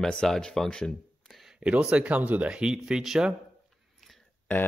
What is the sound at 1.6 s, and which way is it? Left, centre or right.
Speech, centre.